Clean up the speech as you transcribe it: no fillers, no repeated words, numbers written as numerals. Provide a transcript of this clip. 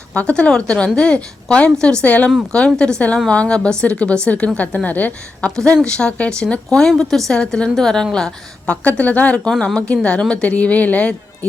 பக்கத்தில் ஒருத்தர் வந்து கோயம்புத்தூர் சேலம், கோயம்புத்தூர் சேலம் வாங்க, பஸ் இருக்குது பஸ் இருக்குன்னு கத்துனாரு. அப்போ தான் எனக்கு ஷாக் ஆயிடுச்சு, என்ன கோயம்புத்தூர் சேலத்துலேருந்து வராங்களா, பக்கத்தில் தான் இருக்கோம், நமக்கு இந்த அருமை தெரியவே இல்லை.